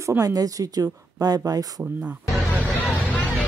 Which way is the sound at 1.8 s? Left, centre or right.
Centre.